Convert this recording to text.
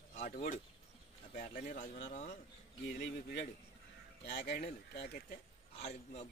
ఆటోడు ఆ పేటలని రాజమన్నారం గేదెలు ఇవి పిల్లాడు కేక అయినాను. కేకెత్తే ఆడి.